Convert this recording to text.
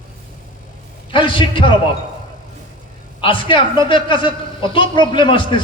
খালি শিক্ষার অভাব। আজকে আপনাদের কাছে কত প্রবলেম আসতেছে।